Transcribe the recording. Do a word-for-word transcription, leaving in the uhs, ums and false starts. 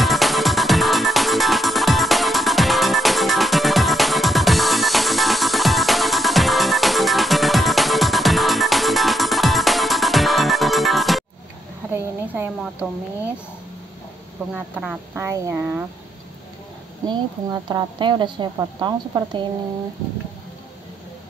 Hari ini saya mau tumis bunga teratai ya. Ini bunga teratai udah saya potong seperti ini.